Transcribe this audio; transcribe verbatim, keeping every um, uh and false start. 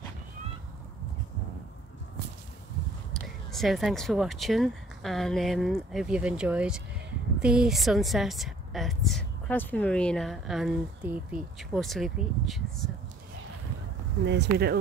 So thanks for watching, and um, I hope you've enjoyed the sunset at Crosby Marina and the beach, Waterloo Beach. So, and there's my little